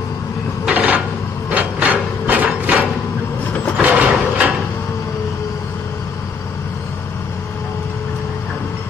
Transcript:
(no speech)